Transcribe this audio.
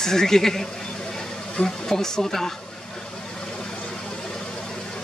すげえ、文法そうだ。